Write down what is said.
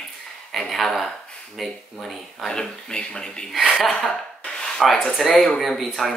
And how to make money. How to make money be money. Alright, so today we're going to be talking